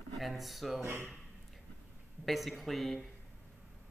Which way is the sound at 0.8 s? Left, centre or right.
Right.